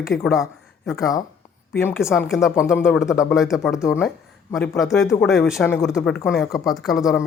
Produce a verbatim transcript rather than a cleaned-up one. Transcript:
కూడా ఈ యొక్క పిఎం కిసాన్ కింద పంతొమ్మిదో విడత డబ్బులు అయితే పడుతూ ఉన్నాయి. మరి ప్రతి రైతు కూడా ఈ విషయాన్ని గుర్తుపెట్టుకొని ఈ యొక్క పథకాల ద్వారా.